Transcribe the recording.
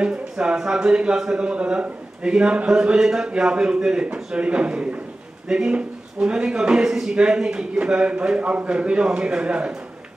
7 बजे क्लास खत्म होता था, लेकिन हम 10 बजे तक यहाँ पे रुकते थे स्टडी करने के लिए। लेकिन उन्होंने कभी ऐसी शिकायत नहीं की कि भाई, आप घर पे जाओ, हमें घर जाना है।